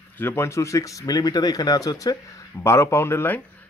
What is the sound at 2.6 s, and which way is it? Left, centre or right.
Speech, left.